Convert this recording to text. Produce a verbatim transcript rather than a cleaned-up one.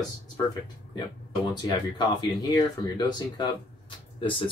It's perfect. Yep. So once you have your coffee in here from your dosing cup, this sits